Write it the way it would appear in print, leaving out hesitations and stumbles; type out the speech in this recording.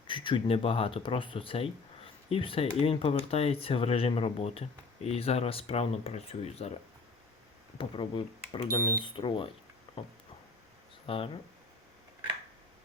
Чуть-чуть, небагато, просто цей. І все, і він повертається в режим роботи. І зараз справно працює. Зараз попробую продемонструвати. Оп. Зараз.